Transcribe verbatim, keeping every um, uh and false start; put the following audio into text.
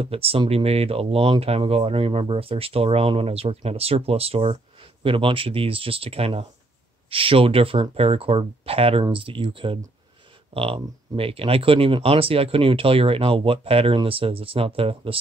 That somebody made a long time ago. I don't remember if they're still around when I was working at a surplus store. We had a bunch of these just to kind of show different paracord patterns that you could um, make. And I couldn't even, honestly, I couldn't even tell you right now what pattern this is. It's not the, the